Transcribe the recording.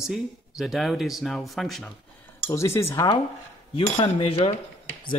See, the diode is now functional. So this is how you can measure the